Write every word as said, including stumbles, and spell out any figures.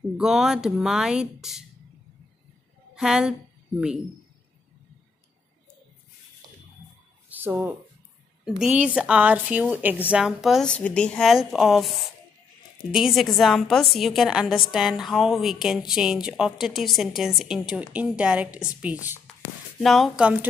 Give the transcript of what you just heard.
God might help me. So these are few examples. With the help of these examples, you can understand how we can change optative sentence into indirect speech. Now come to